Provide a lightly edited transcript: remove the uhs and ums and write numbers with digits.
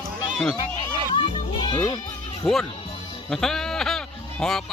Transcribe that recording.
เออ พุ้น หอบ